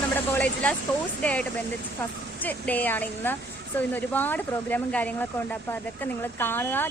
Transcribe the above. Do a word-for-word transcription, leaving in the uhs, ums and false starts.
നമ്മുടെ കോളേജിലെ sports day ആയിട്ട് ബന്ധിച്ച് ഫസ്റ്റ് ഡേ ആണ് ഇന്ന്. സോ ഇന്ന് ഒരുപാട് പ്രോഗ്രാമും കാര്യങ്ങളൊക്കെ ഉണ്ട്. അപ്പോൾ അതൊക്കെ നിങ്ങൾ കാണുക.